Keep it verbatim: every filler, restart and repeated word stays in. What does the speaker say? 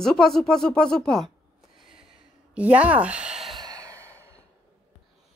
Super, super, super, super. Ja.